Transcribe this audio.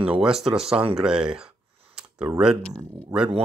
Nuestra Sangre, the red